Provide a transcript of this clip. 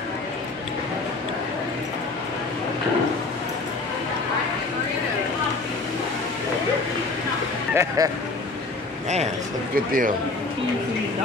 Man, it's a good deal.